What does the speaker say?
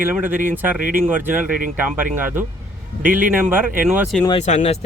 Kilometre తిరిగింది sir. Reading original, reading tampering కాదు. Delhi number, NOC, invoice అన్నీ వస్తాయి.